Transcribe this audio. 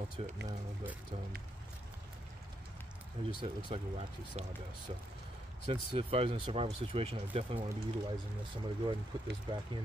To it now, but I just said it looks like a waxy sawdust. So since if I was in a survival situation, I definitely want to be utilizing this. I'm going to go ahead and put this back in.